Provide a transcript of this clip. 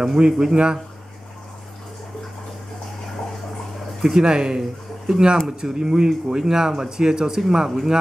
Mu của x ngang. Thì khi này x ngang mà trừ đi mu của x ngang và chia cho sigma của x ngang.